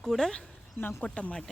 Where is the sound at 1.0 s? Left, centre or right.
Left.